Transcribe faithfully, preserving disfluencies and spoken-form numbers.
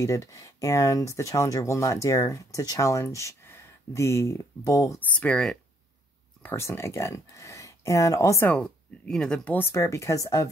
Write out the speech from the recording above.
And the challenger will not dare to challenge the bull spirit person again. And also, you know, the bull spirit, because of